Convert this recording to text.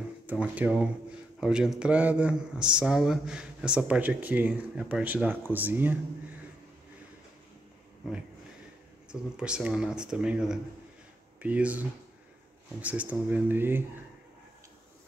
Então aqui é o hall de entrada, a sala. Essa parte aqui é a parte da cozinha. Olha, tudo porcelanato também, galera. Piso, como vocês estão vendo aí.